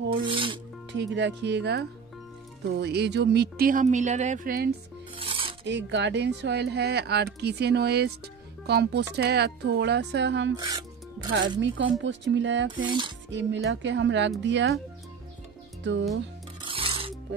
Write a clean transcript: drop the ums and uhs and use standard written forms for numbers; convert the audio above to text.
Whole ठीक रखिएगा। तो ये जो मिट्टी हम मिला रहे हैं फ्रेंड्स, एक गार्डन सॉइल है और kitchen waste compost है और थोड़ा सा हम वर्मी कंपोस्ट मिलाया फ्रेंड्स। ये मिला के हम रख दिया। तो।